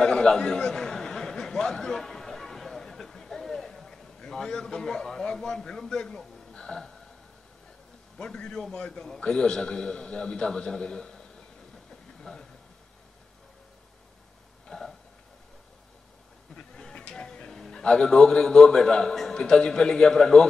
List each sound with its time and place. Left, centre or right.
0.0 s a sound: centre
6.5 s music: centre
8.2 s a man's voice: centre
14.7 s a sound: centre
16.5 s sheep: centre
17.8 s a man's voice: centre